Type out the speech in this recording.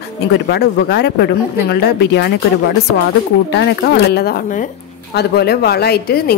നിങ്ങൾക്ക് ഒരുപാട് ഉപകാരപ്പെടും. നിങ്ങളുടെ ബിരിയാണിക്ക് ഒരുപാട് സ്വാദ് കൂട്ടാനൊക്കെ നല്ലതാണ്. അതുപോലെ വളമായിട്ട്.